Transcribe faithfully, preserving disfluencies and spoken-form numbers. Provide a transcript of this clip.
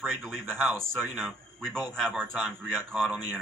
Afraid to leave the house. So, you know, we both have our times we got caught on the internet.